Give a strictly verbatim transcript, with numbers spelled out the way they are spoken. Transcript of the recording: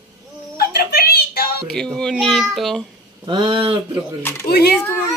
¡Otro perrito! ¡Qué bonito! Ah, otro perrito. Uy, es como...